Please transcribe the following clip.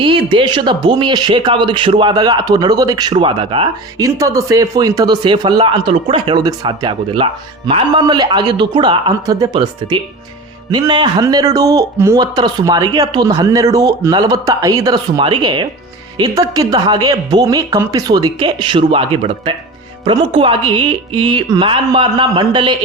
ಈ ದೇಶದ ಭೂಮಿಯ ಶೇಕ್ ಆಗೋದಕ್ಕೆ ಶುರುವಾದಾಗ ಅಥವಾ ನಡುಗೋದಕ್ಕೆ ಶುರುವಾದಾಗ ಇಂಥದ್ದು ಸೇಫು, ಇಂಥದ್ದು ಸೇಫ್ ಅಲ್ಲ ಅಂತಲೂ ಕೂಡ ಹೇಳೋದಕ್ಕೆ ಸಾಧ್ಯ ಆಗೋದಿಲ್ಲ. ಮ್ಯಾನ್ಮಾರ್ನಲ್ಲಿ ಆಗಿದ್ದು ಕೂಡ ಅಂಥದ್ದೇ ಪರಿಸ್ಥಿತಿ. ನಿನ್ನೆ 12:30ರ ಸುಮಾರಿಗೆ ಅಥವಾ ಒಂದು 12:45ರ ಸುಮಾರಿಗೆ ಇದ್ದಕ್ಕಿದ್ದ ಹಾಗೆ ಭೂಮಿ ಕಂಪಿಸೋದಿಕ್ಕೆ ಶುರುವಾಗಿ ಬಿಡುತ್ತೆ. ಪ್ರಮುಖವಾಗಿ ಈ ಮ್ಯಾನ್ಮಾರ್ನ ಮಂಡಲೆ.